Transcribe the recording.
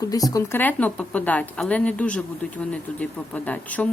Кудись конкретно попадати, але не дуже будуть вони туди попадати. Чому?